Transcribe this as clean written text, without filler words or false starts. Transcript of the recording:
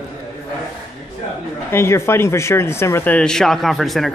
And you're fighting for sure in December at the Shaw Conference Center,